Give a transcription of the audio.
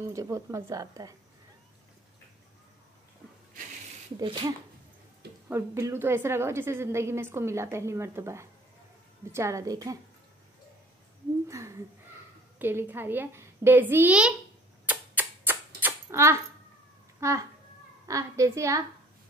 मुझे बहुत मज़ा आता है। देखें, और बिल्लू तो ऐसा लगा जैसे ज़िंदगी में इसको मिला पहली मर्तबा है बेचारा। देखें केली खा रही है। डेजी आ आ आ डेजी आ।